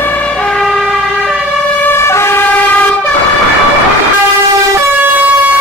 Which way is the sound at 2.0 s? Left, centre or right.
Left.